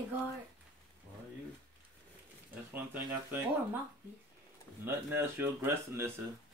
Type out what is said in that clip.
Guard. Well, you. That's one thing I think. Or a mouthpiece. If nothing else, your aggressiveness